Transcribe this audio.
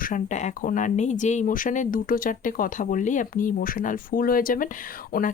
ইমোশনটা এখন আর নেই, যে ইমোশনে দুটো চারটে কথা বললেই আপনি ইমোশনাল ফুল হয়ে যাবেন। ওনাকে।